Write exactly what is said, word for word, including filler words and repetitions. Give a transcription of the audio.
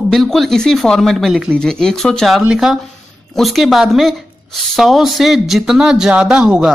बिल्कुल इसी फॉर्मेट में लिख लीजिए, एक सौ चार लिखा, उसके बाद में सौ से जितना ज्यादा होगा।